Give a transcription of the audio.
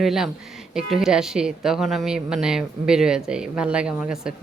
হইলাম, একটু হেঁটে আসি, তখন আমি মানে বের হয়ে যাই, ভাল লাগে আমার কাছে।